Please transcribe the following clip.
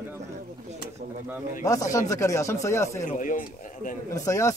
بس عشان زكريا، عشان سياسي له. السياسي.